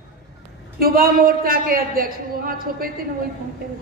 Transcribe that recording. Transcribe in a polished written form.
युवा मोर्चा के अध्यक्ष, वहाँ छुपे थे ना, वही।